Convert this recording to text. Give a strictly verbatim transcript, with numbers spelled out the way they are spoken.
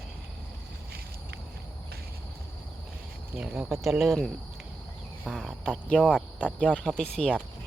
เดี๋ยวเราก็จะเริ่ม ตัดยอดตัดยอดเข้าไปเสียบ